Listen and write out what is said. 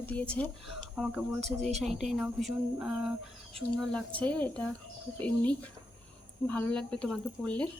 দিয়েছে, আমাকে বলছে যে এই শাড়িটাই নাও, ভীষণ সুন্দর লাগছে, এটা খুব ইউনিক, ভালো লাগবে তোমাকে পরলে।